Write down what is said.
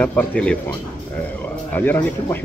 Par téléphone. ايوا هذه راني في.